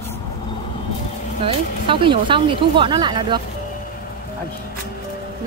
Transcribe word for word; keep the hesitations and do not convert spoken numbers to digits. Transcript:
Đấy, sau khi nhổ xong thì thu gọn nó lại là được.